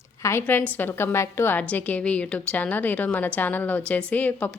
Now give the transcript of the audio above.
Hi friends, welcome back to RJKV YouTube channel. ఈరోజు మన ఛానల్లో వచ్చేసి పప్పు.